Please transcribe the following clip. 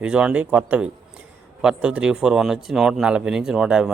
ఇవి చూడండి కొత్తవి 341 వచ్చి 140 నుంచి 150.